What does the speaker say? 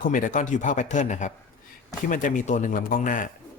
Comet Dragon ที่อยู่ภาค Battle นะครับ ที่มันจะมีตัวหนึ่งลำกล้องหน้า